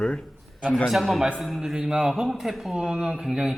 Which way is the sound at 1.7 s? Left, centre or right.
Centre.